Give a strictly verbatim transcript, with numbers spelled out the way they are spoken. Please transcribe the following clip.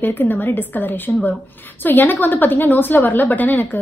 பேருக்கு இந்த மாதிரி டிஸ்கலரேஷன் வரும். ஸோ எனக்கு வந்து பார்த்தீங்கன்னா நோஸில் வரல, பட் ஆனால் எனக்கு.